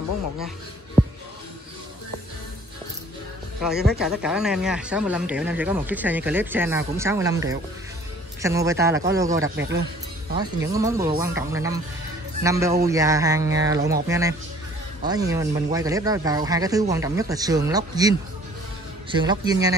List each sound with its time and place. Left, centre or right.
3.6 s speech: centre
9.6 s speech: right
10.3 s speech: centre